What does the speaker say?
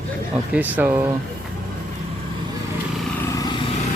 Okay, so.